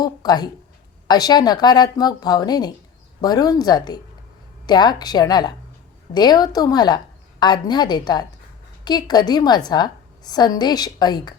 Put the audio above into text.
खूप काही अशा नकारात्मक भावनेने भरून जाते, त्या क्षणाला देव तुम्हाला आज्ञा देतात की कधी माझा संदेश ऐक.